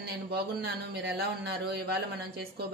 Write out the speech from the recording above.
నేను బాగున్నాను, మీరు ఎలా ఉన్నారు? ఇవాళ మనం చేసుకో.